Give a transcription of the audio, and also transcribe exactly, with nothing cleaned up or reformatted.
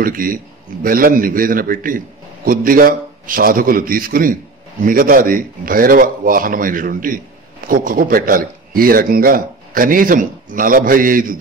దేవుడికి బెల్లం నివేదన పెట్టి కొద్దిగా సాధకులు తీసుకుని మిగతాది భైరవ వాహనమైనటువంటి కుక్కకు పెట్టాలి. ఈ రకంగా కనీసము నలభై ఐదు.